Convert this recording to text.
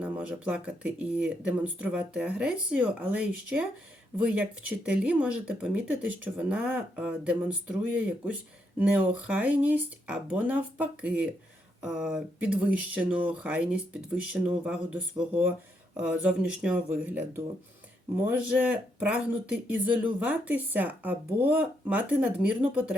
Може плакати і демонструвати агресію, але іще ви, як вчителі, можете помітити, що вона демонструє якусь неохайність або, навпаки, підвищену охайність, підвищену увагу до свого зовнішнього вигляду. Може прагнути ізолюватися або мати надмірну потребу.